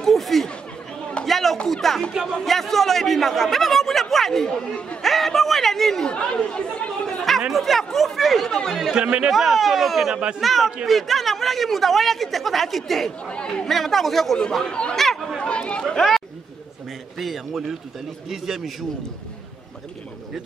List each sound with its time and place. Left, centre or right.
0.0 s chatter: centre
1.2 s a sound: centre
1.7 s speech: centre
4.5 s speech: left
5.0 s a sound: centre
6.0 s speech: left
7.5 s speech: centre
14.5 s speech: left
15.0 s chatter: centre
15.3 s chatter: left
15.9 s speech: centre
17.2 s a man's voice: centre